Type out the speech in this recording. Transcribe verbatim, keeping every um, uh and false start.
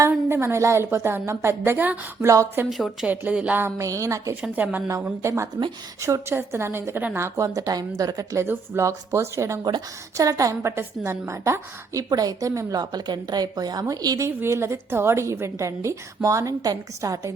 ఉండే మనం ఇలా వెళ్ళిపోతా ఉన్నాం. పెద్దగా వ్లాగ్స్ ఏం షూట్ చేయట్లేదు. ఇలా మెయిన్ అకేషన్స్ ఏమన్నా ఉంటే మాత్రమే షూట్ చేస్తున్నాను. ఎందుకంటే నాకు అంత టైం దొరకట్లేదు. వ్లాగ్స్ పోస్ట్ చేయడం కూడా చాలా టైం పట్టేస్తుంది అనమాట. ఇప్పుడైతే మేము లోపలికి ఎంటర్ అయిపోయాము. ఇది వీళ్ళది థర్డ్ ఈవెంట్ అండి. మార్నింగ్ టెన్కి స్టార్ట్ అయింది.